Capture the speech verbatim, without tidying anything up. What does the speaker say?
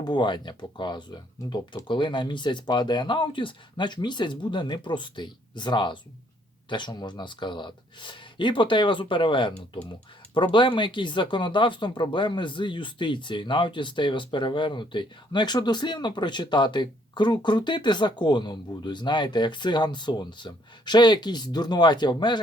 Випробування показує. Ну, тобто, коли на місяць падає Наутіс, значить, місяць буде непростий. Зразу. Те, що можна сказати. І по Тейвазу перевернутому. Проблеми якісь з законодавством, проблеми з юстицією. Наутіс, Тейваз перевернутий. Ну, якщо дослівно прочитати, кру- крутити законом будуть, знаєте, як циган сонцем. Ще якісь дурнуваті обмеження.